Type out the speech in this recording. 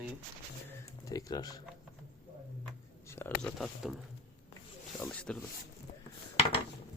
Tekrar şarja taktım. Çalıştırdım.